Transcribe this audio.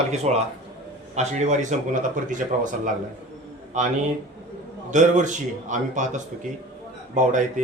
पालखी सोहळा आषाढी वारी संपून आता परतीच्या प्रवासाला लागला आहे आणि दरवर्षी आम्ही पाहत असतो की बावडा येथे.